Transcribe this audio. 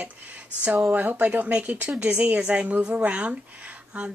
So I hope I don't make you too dizzy as I move around.